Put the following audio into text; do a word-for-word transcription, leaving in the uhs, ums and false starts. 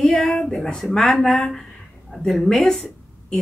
Día, de la semana, del mes.